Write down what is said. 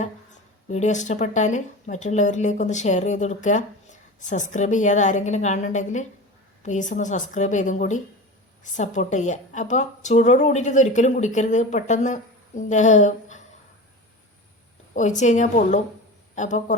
Video ഇഷ്ടപ്പെട്ടാൽ മറ്റുള്ളവരിലേക്കൊന്ന് share ചെയ്ത് കൊടുക്കുക. സബ്സ്ക്രൈബ് ചെയ്യാതെ ആരെങ്കിലും കാണുന്നുണ്ടെങ്കിൽ പ്ലീസ് ഒന്ന് സബ്സ്ക്രൈബ് ചെയ്തും കൂടി സപ്പോർട്ട് ചെയ്യുക. അപ്പോൾ ചൂടോട് കൂടിയിട്ട് ഇതൊരിക്കലും കുടിക്കരുത്. പെട്ടെന്ന് ഒഴിച്ച് കഴിഞ്ഞാൽ പൊള്ളും. അപ്പോൾ.